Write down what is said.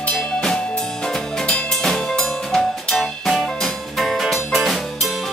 (no speech)